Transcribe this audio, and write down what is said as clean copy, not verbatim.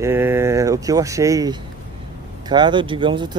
O que eu achei caro, digamos, o